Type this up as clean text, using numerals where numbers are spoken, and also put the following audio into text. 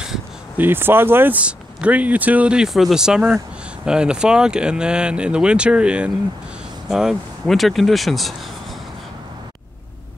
The fog lights, great utility for the summer in the fog, and then in the winter in winter conditions.